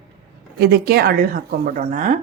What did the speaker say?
ಇದಕ್ಕೆ ಅಳ್ಳು ಹಾಕ್ಕೊಂಬಿಡೋಣ.